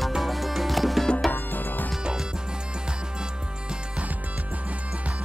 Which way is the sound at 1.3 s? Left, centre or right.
Left.